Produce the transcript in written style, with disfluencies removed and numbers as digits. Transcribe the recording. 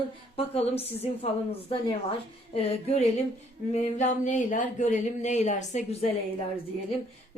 Bakalım sizin falınızda ne var? Görelim Mevlam neyler, görelim neylerse güzel eyler diyelim.